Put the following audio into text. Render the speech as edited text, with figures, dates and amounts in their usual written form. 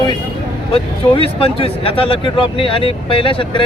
24-25 याचा लकी ड्रॉपनी आणि पहिल्या शेतकऱ्या.